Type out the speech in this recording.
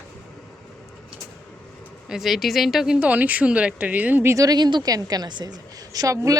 এই যে এই ডিজাইনটাও কিন্তু অনেক সুন্দর একটা ডিজাইন, ভিতরে কিন্তু can can আছে সবগুলো।